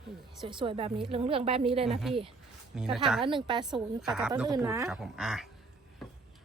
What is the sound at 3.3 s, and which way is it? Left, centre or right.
Speech, centre.